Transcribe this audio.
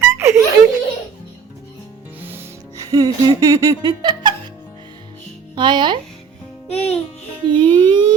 আয় আয়।